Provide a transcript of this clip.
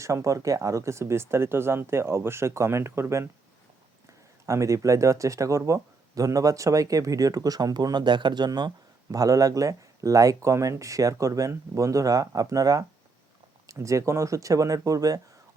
সম্পর্কে আরও কিছু বিস্তারিত জানতে অবশ্যই কমেন্ট করবেন, আমি রিপ্লাই দেওয়ার চেষ্টা করব। ধন্যবাদ সবাইকে ভিডিওটুকু সম্পূর্ণ দেখার জন্য। ভালো লাগলে like, comment, share করবেন। বন্ধুরা, আপনারা যে কোনো ওষুধ সেবনের পূর্বে।